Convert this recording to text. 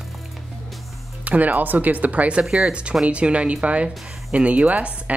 And then it also gives the price up here. It's $22.95 in the US.